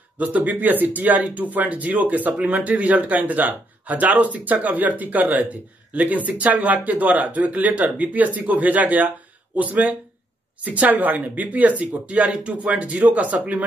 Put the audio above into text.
दोस्तों, BPSC TRE 2.0 के supplementary result का इंतजार हजारों शिक्षक अभ्यर्थी कर रहे थे, लेकिन शिक्षा विभाग के द्वारा जो एक लेटर बीपीएससी को भेजा गया उसमें शिक्षा विभाग ने बीपीएससी को TRE 2.0 का सप्लीमेंट्री।